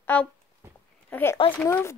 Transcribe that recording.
Oh, okay, let's move.